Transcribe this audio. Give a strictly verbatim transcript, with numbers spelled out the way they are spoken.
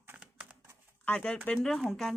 อาจจะเป็นเรื่องของการ